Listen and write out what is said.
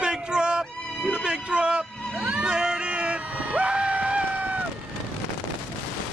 Big drop! The big drop! There it is! Woo!